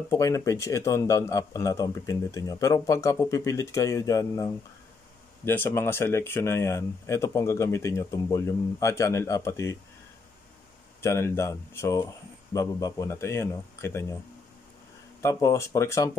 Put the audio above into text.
Po kayo ng page, ito ang down up na ito ang pipindutin nyo. Pero pagka po pipilit kayo dyan sa mga selection na yan, ito po ang gagamitin nyo, itong volume, channel up pati channel down. So, bababa po natin. Ayan, no? Kita nyo. Tapos, for example,